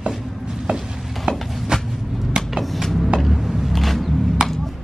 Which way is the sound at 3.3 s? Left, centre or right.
Centre.